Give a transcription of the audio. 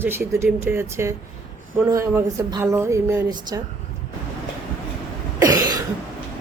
সিদ্ধ ডিমটাই হচ্ছে মনে হয় আমার কাছে ভালো এই মেয়োনিজটা।